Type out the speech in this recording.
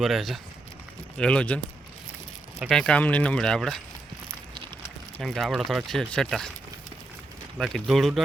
ભરે છે હેલોજન. તો કંઈ કામ નહીં નમળે આપણે, કેમ કે આપણે થોડાક છે છેટા. બાકી ધૂળ.